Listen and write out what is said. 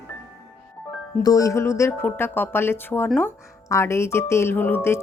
দই হলুদের ফোঁটা কপালে ছোঁয়ানো, আর এই যে তেল হলুদের।